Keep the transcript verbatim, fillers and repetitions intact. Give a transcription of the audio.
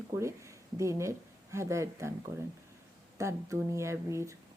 করে দ্বীনের হেদায়েত দান করেন। তার দুনিয়াবীর।